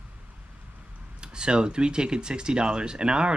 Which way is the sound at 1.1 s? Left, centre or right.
Right.